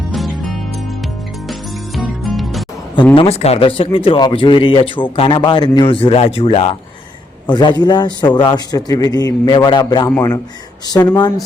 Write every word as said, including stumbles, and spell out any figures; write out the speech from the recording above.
નમસ્કાર દર્શક મિત્રો, આપ જોઈ રહ્યા છો કાનાબાર ન્યૂઝ રાજુલા. રાજુલા સૌરાષ્ટ્ર ત્રિવેદી મેવાડા બ્રાહ્મણ સન્માન.